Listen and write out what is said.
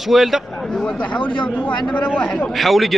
والده؟ حاول جاو عندنا نمره واحد. حاولي.